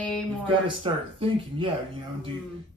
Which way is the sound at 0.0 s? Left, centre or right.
Centre.